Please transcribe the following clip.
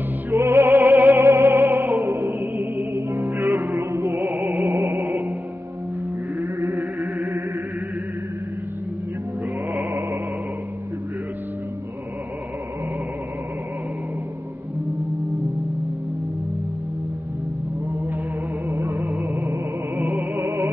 Все умерло, жизнь как весна.